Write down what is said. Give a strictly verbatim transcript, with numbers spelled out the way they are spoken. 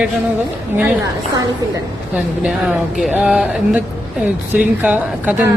ആയിട്ടാണോ അതോ എങ്ങനെ? അല്ല, സാനിഫിന്റെ. പിന്നെ ആ ഓക്കെ. എന്താ ശരിക്കും ക- കഥ?